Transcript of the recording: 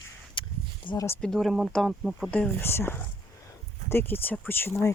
Зараз піду ремонтантну подивлюся. Тикіця починає.